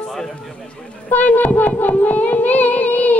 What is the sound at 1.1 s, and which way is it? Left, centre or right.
Music, left.